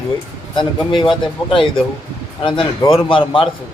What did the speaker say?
હોય, તને ગમે એ વાતે પકડાવી દઉં અને તને ઢોર માર મારશું.